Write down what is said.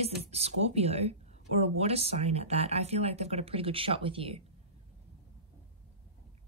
Is a Scorpio or a water sign at that, I feel like they've got a pretty good shot with you.